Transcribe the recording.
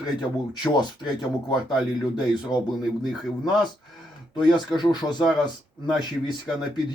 Третьому чос в третьому кварталі людей зроблений в них і в нас, то я скажу, що зараз наші війська на підйомі.